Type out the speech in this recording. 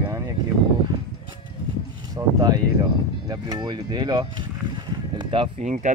E aqui eu vou soltar ele, ó. Ele abriu o olho dele, ó. Ele tá fingindo que tá.